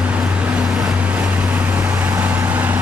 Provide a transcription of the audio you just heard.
(no speech)